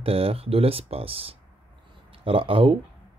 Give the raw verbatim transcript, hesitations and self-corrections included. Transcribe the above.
Terre de l'espace. رأوا.